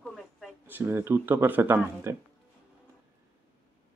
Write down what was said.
Si vede tutto perfettamente.